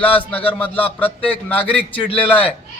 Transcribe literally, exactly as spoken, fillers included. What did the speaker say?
उल्हासनगरमधला प्रत्येक नागरिक चिडलेला आहे.